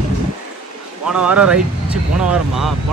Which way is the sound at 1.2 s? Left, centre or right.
Centre.